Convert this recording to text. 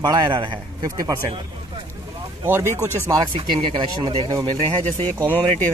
बड़ा एरर है, 50%। और भी कुछ स्मारक सिक्के इनके कलेक्शन में देखने को मिल रहे हैं, जैसे ये कॉमेमोरेटिव।